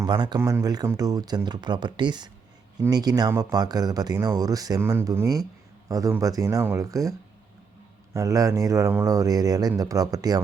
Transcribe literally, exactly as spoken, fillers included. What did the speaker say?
வணக்கம் and welcome to Chandru Properties. இன்றைக்கி நாம் பார்க்குறது பார்த்திங்கன்னா ஒரு செம்மண் பூமி. அதுவும் பார்த்திங்கன்னா உங்களுக்கு நல்ல நீர் வளமுள்ள ஒரு ஏரியாவில் இந்த ப்ராப்பர்ட்டி.